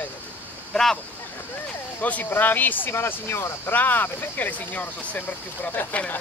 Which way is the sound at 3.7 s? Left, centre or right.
Left.